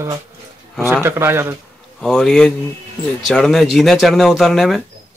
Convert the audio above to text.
था, उससे टकरा जाता था। और ये चढ़ने, जीने चढ़ने उतरने में?